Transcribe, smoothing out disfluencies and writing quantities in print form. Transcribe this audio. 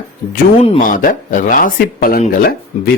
June மாத ராசி பலன்களை.